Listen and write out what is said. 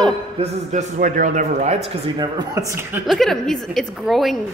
This is why Daryl never rides, because he never wants to get Look at him. It's growing.